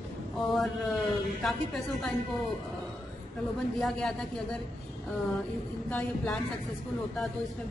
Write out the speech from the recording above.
और काफ़ी पैसों का इनको प्रलोभन दिया गया था कि अगर इनका ये प्लान सक्सेसफुल होता तो इसमें।